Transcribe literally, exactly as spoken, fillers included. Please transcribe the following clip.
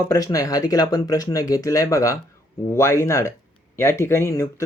प्रश्न आहे, हा देखील आपण प्रश्न घेतलेला आहे बघा. वायनाड या ठिकाणी नुकतं.